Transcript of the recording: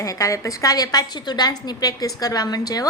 કાવ્ય. પછી કાવ્ય, પાછી તું ડાન્સની પ્રેક્ટિસ કરવા માંડજે હો.